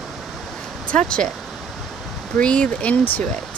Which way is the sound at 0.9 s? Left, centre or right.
Centre.